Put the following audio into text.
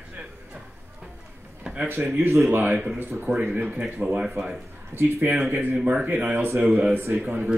Actually, I'm usually live, but I'm just recording. I didn't connect to the Wi-Fi. I teach piano in Kensington Market, and I also say controversial.